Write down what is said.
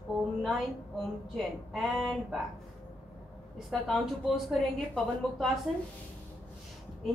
Om 9, Om 10 and back. इसका counter pose करेंगे पवन मुक्तासन।